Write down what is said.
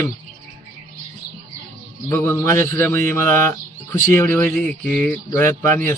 बघून माझ्या सुद्धा म्हणजे मला खुशी एवढी व्हायची की डोळ्यात पाणी.